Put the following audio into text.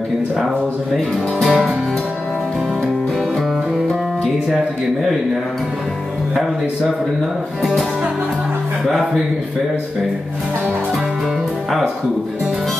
I was amazed. Gays have to get married now. Haven't they suffered enough? But I figured fair is fair. I was cool with it.